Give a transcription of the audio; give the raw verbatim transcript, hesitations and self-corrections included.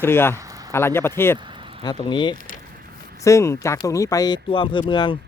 กลืออรัญญประเทศนะตรงนี้ ซึ่งจากตรงนี้ไปตัวอำเภอเมือง